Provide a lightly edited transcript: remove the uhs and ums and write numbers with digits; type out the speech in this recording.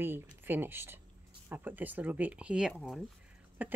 Finished. I put this little bit here on, but